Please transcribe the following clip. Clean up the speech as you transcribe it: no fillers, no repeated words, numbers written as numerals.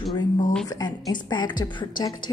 Remove and inspect the protective